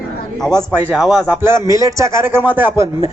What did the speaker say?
आवाज पाहिजे, आवाज. आपल्याला मिलेटच्या कार्यक्रमात आहे आपण.